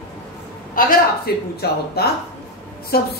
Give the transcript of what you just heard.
अगर आपसे पूछा होता सबसे।